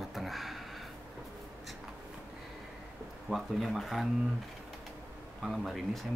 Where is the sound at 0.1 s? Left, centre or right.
Centre.